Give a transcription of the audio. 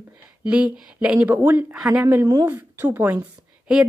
ليه؟ لاني بقول هنعمل move 2 points. هي.